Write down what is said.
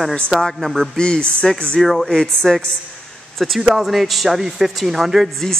Center stock number B6086. It's a 2008 Chevy 1500 Z.